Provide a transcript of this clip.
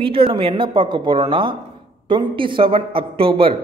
Video நம்ம என்ன பார்க்க போகிறோன்னா 27 அக்டோபர்.